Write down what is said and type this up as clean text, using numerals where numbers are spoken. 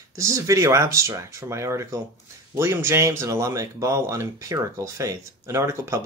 This is a video abstract for my article, William James and Allama Iqbal on Empirical Faith, an article published.